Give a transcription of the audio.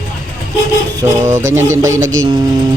So, ganyan din ba yung naging